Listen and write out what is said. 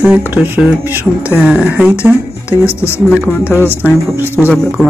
Którzy piszą te hejty, te niestosowne komentarze zostają po prostu zablokowani.